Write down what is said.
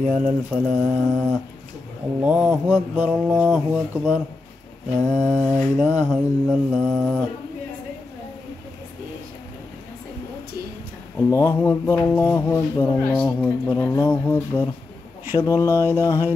على الفلاح. الله أكبر، الله أكبر، لا إله إلا الله. الله أكبر، الله أكبر، الله أكبر، الله أكبر. أشهد أن لا إله.